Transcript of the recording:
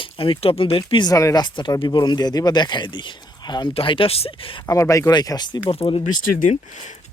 আমি একটু আপনাদের পিচ ঢালাই রাস্তাটার বিবরণ দিয়ে দিই বা দেখায় দিই। হ্যাঁ, আমি তো হাইটে আসছি, আমার বাইকও রাইখে আসছি। বর্তমানে বৃষ্টির দিন।